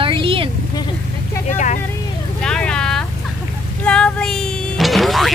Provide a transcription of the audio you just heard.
Arlene. Ika. Lara. Lovely!